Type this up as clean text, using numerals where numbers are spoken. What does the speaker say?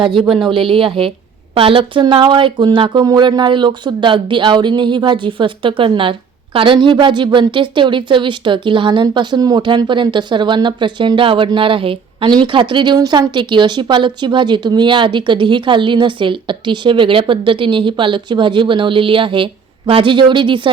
भाजी बनवलेली आहे. पालकचं नाव ऐकून नाकं मुरडणारे लोकसुद्धा अगदी आवडीने ही भाजी फस्त करणार, कारण ही भाजी बनतेच तेवढी चविष्ट की लहानांपासून मोठ्यांपर्यंत सर्वांना प्रचंड आवडणार आहे. आणि मी खात्री देऊन सांगते की अशी पालकची भाजी तुम्ही याआधी कधीही खाल्ली नसेल. अतिशय वेगळ्या पद्धतीने ही पालकची भाजी बनवलेली आहे. भाजी जेवढी दिसायला